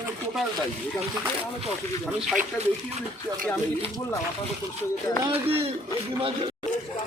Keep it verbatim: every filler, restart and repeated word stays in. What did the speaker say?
টোটালটাই এখান থেকে। তাহলে তো অসুবিধা আমি সাইডটা দেখিয়ে দিচ্ছি আপনাকে। আমি কি ঠিক বললাম? আপনাদের কোর্সে যেটা এনারা কি?